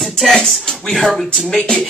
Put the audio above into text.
To text, we hurry to make it.